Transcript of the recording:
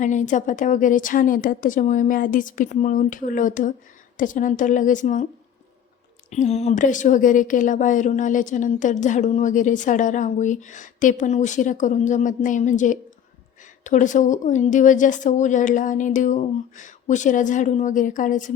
आणि चपात्या वगैरे छान येतात, त्याच्यामुळे मी आधीच पीठ मळून ठेवलं होतं. त्याच्यानंतर लगेच मग ब्रश वगैरे केला, बाहेरून आल्याच्यानंतर झाडून वगैरे सडा रांगोळी ते पण उशिरा करून जमत नाही, म्हणजे थोडंसं दिवस जास्त उजाडला आणि उशिरा झाडून वगैरे काढायचं.